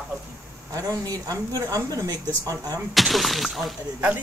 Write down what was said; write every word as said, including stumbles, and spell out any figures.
I'll help you. I don't need. I'm gonna. I'm gonna make this un. I'm posting this unedited. At least.